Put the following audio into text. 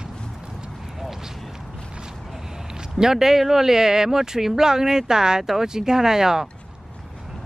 Nhớ đây luôn liền mua tree block này tại tổ chính cái này rồi.